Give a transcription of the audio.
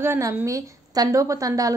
నమ్మి తండోపతండాలు.